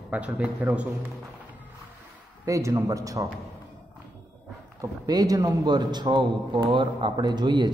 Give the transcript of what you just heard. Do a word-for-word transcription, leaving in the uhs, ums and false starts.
પાછળ page ફેરવશો, page number છ. તો પેજ નંબર છ ઉપર આપણે જોઈએ.